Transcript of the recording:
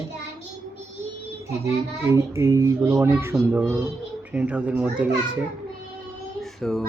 এইগুলো অনেক সুন্দর টেন্ট হাউসের মধ্যে রয়েছে। সো।